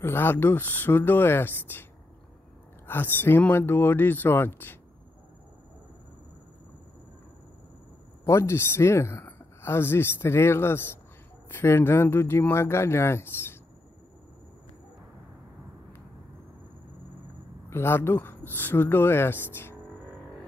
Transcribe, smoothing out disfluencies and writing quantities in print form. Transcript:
Lado sudoeste, acima do horizonte. Pode ser as estrelas Fernando de Magalhães. Lado sudoeste.